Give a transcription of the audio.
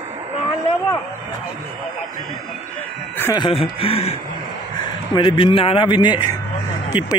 นานแล้วว่ะ ไม่ได้บินนานนะบินนี้ กี่ปี